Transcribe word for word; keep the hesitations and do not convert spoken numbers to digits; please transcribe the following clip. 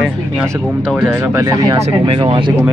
यहाँ से घूमता हुआ जाएगा, पहले अभी यहाँ से घूमेगा, वहाँ से घूमेगा।